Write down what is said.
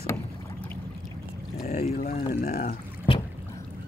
Yeah, you're learning now.